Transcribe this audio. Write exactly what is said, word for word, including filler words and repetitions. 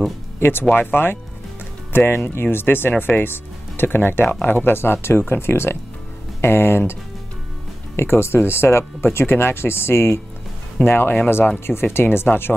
Its Wi-Fi, then use this interface to connect out. I hope that's not too confusing. And it goes through the setup, but you can actually see now Amazon Q fifteen is not showing.